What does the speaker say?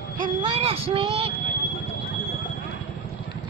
Hello, Rashmi.